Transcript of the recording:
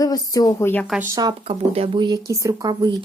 З цього якась шапка буде або якісь рукавички.